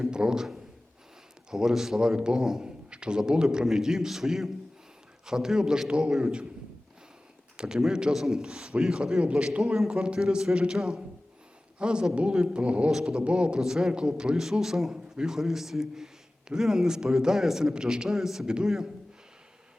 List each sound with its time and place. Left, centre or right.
0.0 s a man's voice: centre
7.5 s a man's voice: centre